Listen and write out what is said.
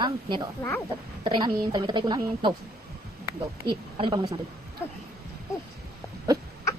Neto. Wow. Tatry namin. Tatry po namin. No. Go. Eat. Ano yung pamunas natin? Ay!